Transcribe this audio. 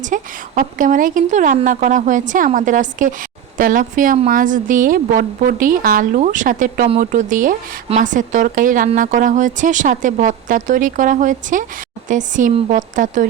Of ক্যামেরায় কিন্তু রান্না করা হয়েছে। আমাদের আজকে তেলাপিয়া মাছ দিয়ে বটবডি, আলু, সাথে টমেটো দিয়ে মাছের তরকারি রান্না করা হয়েছে, সাথে ভর্তা তৈরি করা হয়েছে, সাথে সিম ভর্তা তৈরি।